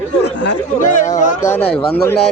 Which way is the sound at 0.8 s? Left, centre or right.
Left.